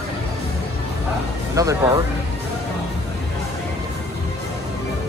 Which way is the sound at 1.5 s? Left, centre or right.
Centre.